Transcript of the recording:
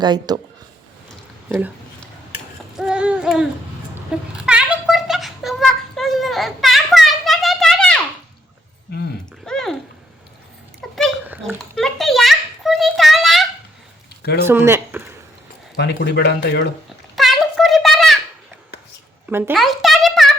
ಆಯಿತು ಹೇಳು. ಪಾನಿ ಕುಡ್ತೆ ಪಾಪು ಅಳ್ತದೆ ತಾನೆ? ಹ್ಞೂ. ಮತ್ತೆ ಯಾಕೆ ಕುಡಿತಾಳೆ? ಕೇಳು. ಸುಮ್ಮನೆ. ಪಾನಿ ಕುಡಿಬೇಡ ಅಂತ ಹೇಳು. ಪಾನಿ ಕುಡಿಬೇಡ. ಮತ್ತೆ. ಅಳ್ತಾರೆ.